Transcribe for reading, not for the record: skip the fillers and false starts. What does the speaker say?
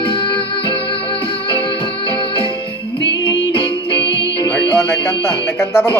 Oh, nagkanta. Nagkanta ba ko?